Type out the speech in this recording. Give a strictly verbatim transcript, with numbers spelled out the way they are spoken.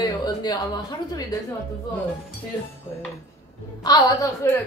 언니 아마 하루 종일 냄새 맡아서 질렸을 거예요. 아, 맞아. 그래.